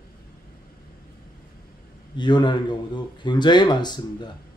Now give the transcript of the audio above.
이혼하는 경우도 굉장히 많습니다.